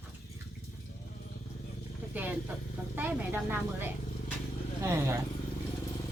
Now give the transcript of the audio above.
ตั้งแต่แม่ดำนามือแหละ นี่ไง